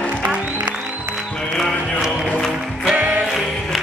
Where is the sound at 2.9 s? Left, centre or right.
Right.